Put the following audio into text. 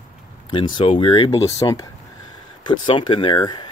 And so we were able to put sump in there.